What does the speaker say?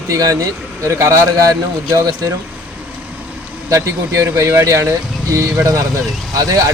കാഞ്ഞ് ഒരു കരാറുകാരനും ഉദ്യോഗസ്ഥരും തട്ടിക്കൂട്ടിയ ഒരു പരിപാടിയാണ് ഈ ഇവിടെ നടന്നത്. അത്.